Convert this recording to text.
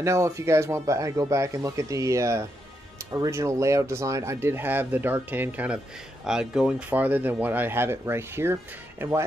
I know if you guys want, I go back and look at the original layout design. I did have the Darktan kind of going farther than what I have it right here. And why